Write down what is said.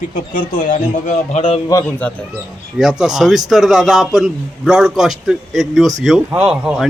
Pickup करतोय आणि मग भाडं विभागून जात आहे. याचा सविस्तर दादा आपण ब्रॉडकास्ट एक दिवस घेऊ. हो हो. आणि.